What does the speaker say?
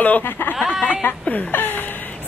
Hallo. Hi.